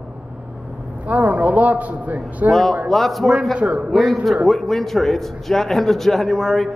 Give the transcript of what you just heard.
I don't know, lots of things. Anyway, well, lots more. Winter. Winter. It's end of January.